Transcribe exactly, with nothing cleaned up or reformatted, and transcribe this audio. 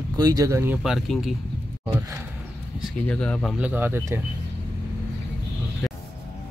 कोई जगह नहीं है पार्किंग की, और इसकी जगह अब हम लगा देते हैं। और फिर।